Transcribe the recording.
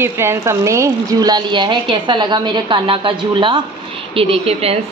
ये फ्रेंड्स हमने झूला लिया है, कैसा लगा मेरे कान्हा का झूला? ये देखिए फ्रेंड्स।